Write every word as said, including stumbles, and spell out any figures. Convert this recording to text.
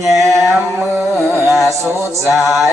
ยามเมื่อสุดสาย